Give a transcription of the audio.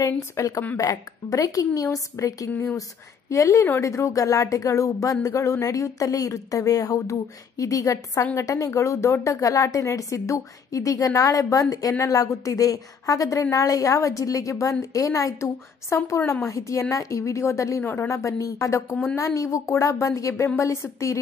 Friends, welcome back. Breaking news, breaking news. ಎಲ್ಲಿ ನೋಡಿದ್ರೂ ಗಲಾಟೆಗಳು, ಬಂದ್ಗಳು ನಡೆಯುತ್ತಲೇ ಇರುತ್ತವೆ. ಹೌದು, ಇದೀಗ ಸಂಘಟನೆಗಳು ದೊಡ್ಡ ಗಲಾಟೆ ನಡೆಸಿದ್ದು, ಇದೀಗ ನಾಳೆ ಬಂದ್ ಎನ್ನಲಾಗುತ್ತಿದೆ. ಹಾಗಾದ್ರೆ ನಾಳೆ ಯಾವ ಜಿಲ್ಲೆಗೆ ಬಂದ್, ಏನಾಯ್ತು, ಸಂಪೂರ್ಣ ಮಾಹಿತಿಯನ್ನ ಈ ವಿಡಿಯೋದಲ್ಲಿ ನೋಡೋಣ ಬನ್ನಿ. ಅದಕ್ಕೂ ಮುನ್ನ ನೀವು ಕೂಡ ಬಂದ್ಗೆ ಬೆಂಬಲಿಸುತ್ತೀರಿ.